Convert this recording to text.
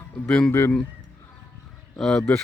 দিন দিন দেশ।